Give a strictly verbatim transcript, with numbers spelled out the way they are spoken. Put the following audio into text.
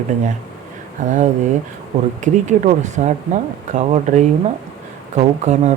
அதாவது ஒரு கிரிக்கெட்டோட ஷாட்னா கவர் டிரைவ்னா கவு கார்னர்.